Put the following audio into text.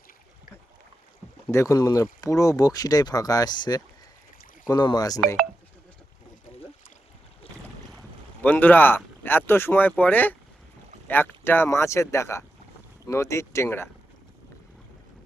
দেখুন বন্ধুরা, পুরো বক্সিটাই ফাঁকা আসছে, কোনো মাছ নেই। বন্ধুরা, এত সময় পরে একটা মাছের দেখা, নদীর টেংরা।